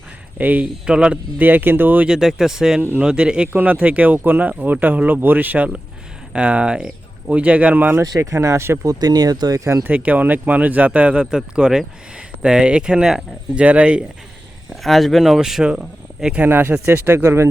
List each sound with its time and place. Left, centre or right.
0.3 s speech: right
0.9 s speech: centre
1.4 s speech: right
2.0 s speech: centre; by 8.0 s right
8.2 s speech: right
8.9 s speech: right
9.8 s speech: right
13.6 s speech: centre
14.7 s speech: centre
16.4 s speech: right